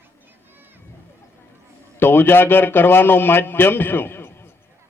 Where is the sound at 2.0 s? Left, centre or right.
Left.